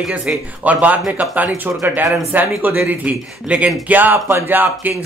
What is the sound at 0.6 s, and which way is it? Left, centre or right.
Speech, right.